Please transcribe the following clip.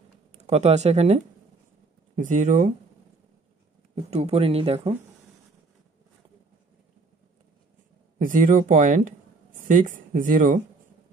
কত আসে এখানে? জিরো, একটু উপরে নিই, দেখো 0.60।